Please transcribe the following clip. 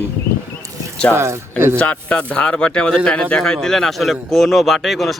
চার। চারটা ধার বাটে আমাদের টাইনে দেখাই দিলেন, আসলে কোনো বাটেই কোনো।